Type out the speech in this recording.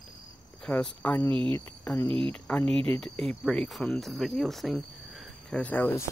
Because I needed a break from the video thing, because I was